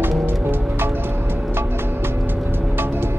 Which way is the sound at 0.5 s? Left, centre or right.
Right.